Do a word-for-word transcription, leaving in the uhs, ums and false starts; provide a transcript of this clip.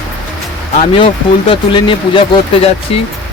আমিও ফুলটা তুলে নিয়ে পূজা করতে যাচ্ছি।